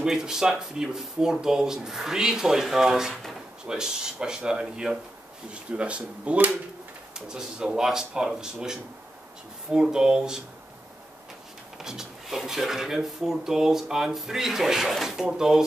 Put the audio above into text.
Weight of sack 3 with 4 dolls and 3 toy cars. So let's squish that in here. We'll just do this in blue, because this is the last part of the solution. So 4 dolls, let's just double check that again, 4 dolls and 3 toy cars. 4 dolls.